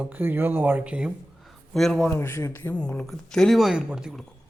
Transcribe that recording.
யோக வாழ்க்கையும் உயர்வான விஷயத்தையும் உங்களுக்கு தெளிவாக ஏற்படுத்தி கொடுக்கும்.